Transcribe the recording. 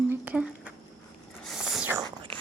นะคะ